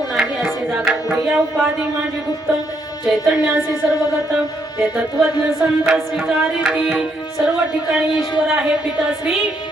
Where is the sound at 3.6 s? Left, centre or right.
Left.